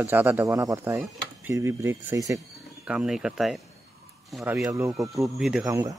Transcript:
ज़्यादा दबाना पड़ता है, फिर भी ब्रेक सही से काम नहीं करता है। और अभी आप लोगों को प्रूफ भी दिखाऊंगा।